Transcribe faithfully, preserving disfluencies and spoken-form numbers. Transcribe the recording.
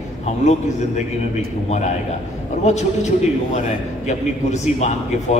हम लोग की ज़िंदगी में भी ह्यूमर आएगा। और बहुत छोटी छोटी ह्यूमर है कि अपनी कुर्सी बांध के फौज।